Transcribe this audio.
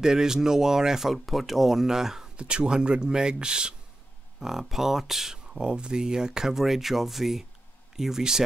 There is no RF output on the 200 megs part of the coverage of the UV7